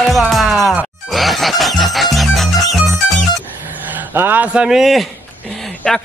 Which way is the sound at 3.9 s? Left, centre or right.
Right.